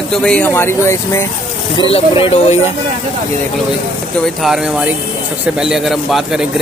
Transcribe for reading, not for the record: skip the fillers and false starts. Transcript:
तो भाई हमारी जो है इसमें ग्रिल अपग्रेड हो गई है, ये देख लो भाई। तो भाई थार में हमारी सबसे पहले अगर हम बात करें।